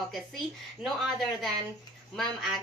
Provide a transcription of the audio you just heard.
Advocacy, no other than Ma'am.